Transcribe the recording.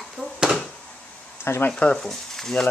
Purple. How do you make purple? Yellow.